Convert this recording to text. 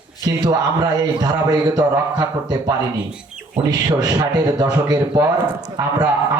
কিন্তু আমরা এই ধারাবাহিকতা রক্ষা করতে পারিনি। 1960-এর দশকের পর আমরা।